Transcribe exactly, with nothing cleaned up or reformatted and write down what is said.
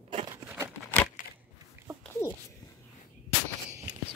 Okay.